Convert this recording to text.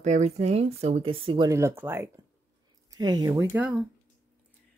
Everything so we can see what it looked like. Okay, here we go.